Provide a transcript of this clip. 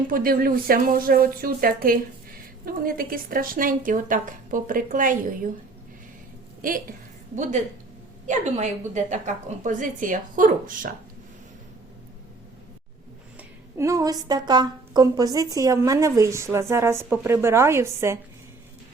Подивлюся, може, оцю таки. Ну, вони такі страшненькі, отак поприклеюю. І буде, я думаю, буде така композиція хороша. Ну, ось така композиція в мене вийшла. Зараз поприбираю все.